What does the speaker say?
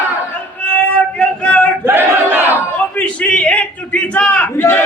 येळकट, येळकट! OBC एकजुटीचा.